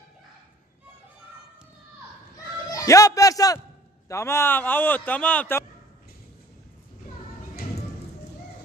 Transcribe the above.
Yap Bersan. Tamam, avut, tamam.